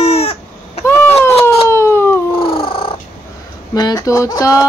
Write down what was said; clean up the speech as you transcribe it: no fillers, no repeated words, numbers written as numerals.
मैं तोता।